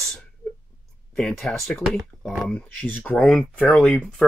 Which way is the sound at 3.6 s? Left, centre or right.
Left.